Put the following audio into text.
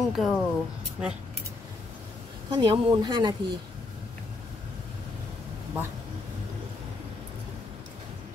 Go มา ข้าวเหนียวมูน5 นาที บ่